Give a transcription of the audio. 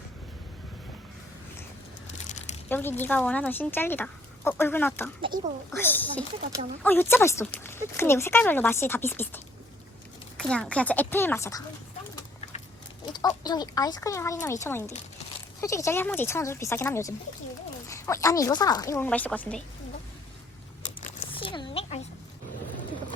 여기 네가 원하던 신젤리다. 어, 얼굴 나왔다. 나 이거 맛있을 것 같지 않아? 어, 이거 진짜 맛있어. 근데 이거 색깔별로 맛이 다 비슷비슷해. 그냥 진짜 애플 맛이야 다. 어, 저기 아이스크림 할인하면 2,000원인데. 솔직히 젤리 한 봉지 2,000원 좀 비싸긴 함 요즘. 어, 아니 이거 사라. 이거 뭔가 맛있을 것 같은데. 싫은데? 알겠어.